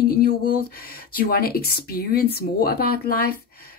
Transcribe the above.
In your world? Do you want to experience more about life?